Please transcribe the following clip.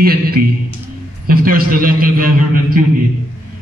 PNP, of course, the local government unit.